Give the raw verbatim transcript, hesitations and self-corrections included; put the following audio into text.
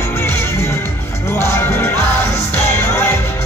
Why would I stay awake?